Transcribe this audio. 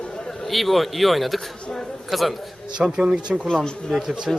İyi oynadık, kazandık. Şampiyonluk için kurulan bir ekipsiniz.